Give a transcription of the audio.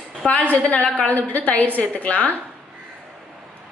பால் சேர்த்து நல்லா கலந்து விட்டுட்டு தயிர் சேர்த்துக்கலாம்.